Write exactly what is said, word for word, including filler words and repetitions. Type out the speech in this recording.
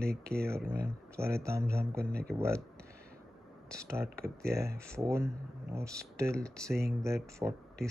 लेके और मैं सारे ताम झाम करने के बाद स्टार्ट कर दिया है फ़ोन और still saying that forty.